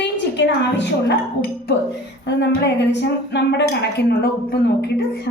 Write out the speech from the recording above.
Chicken ആവശ്യമുള്ള ഉപ്പ്, അത് നമ്മൾ ഏകദേശം നമ്മുടെ കണക്കിനുള്ള ഉപ്പ് നോക്കിയിട്ട്.